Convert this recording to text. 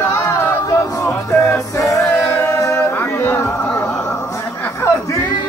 Καρδία.